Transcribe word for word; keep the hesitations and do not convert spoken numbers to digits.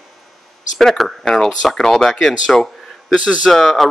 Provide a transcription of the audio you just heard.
spinnaker, and it'll suck it all back in. So this is a, a